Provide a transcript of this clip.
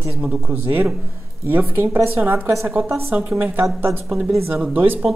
Do Cruzeiro. E eu fiquei impressionado com essa cotação que o mercado está disponibilizando, 2.